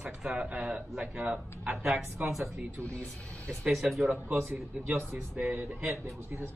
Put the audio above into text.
Attacks constantly to this special Justice, the head, the Justicia.